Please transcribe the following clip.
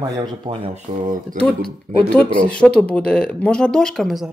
Я вже поняв, що це Тут, не буде просто. отут, що тут буде? Можна дошками зараз.